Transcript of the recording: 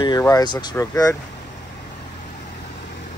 Interior wise looks real good.